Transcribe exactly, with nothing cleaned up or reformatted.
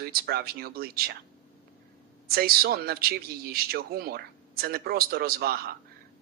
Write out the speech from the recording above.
Справжні обличчя. Цей сон навчив її, що гумор — це не просто розвага.